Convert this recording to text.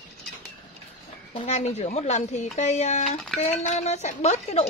Một ngày mình rửa một lần thì cây nó sẽ bớt cái độ.